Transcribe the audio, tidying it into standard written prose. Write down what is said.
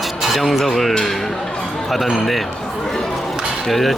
지정석을 받았는데.